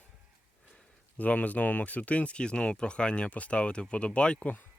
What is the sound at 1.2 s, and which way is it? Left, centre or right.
Speech, left.